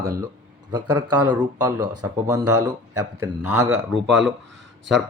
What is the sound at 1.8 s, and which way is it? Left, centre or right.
Speech, right.